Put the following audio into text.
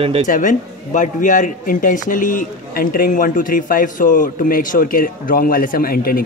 7, but we are intentionally entering 1 2 3 5 so to make sure कि wrong वाले से हम एंटर नहीं।